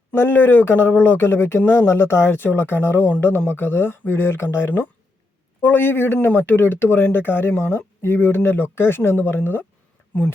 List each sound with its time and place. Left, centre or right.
0.1 s speech: left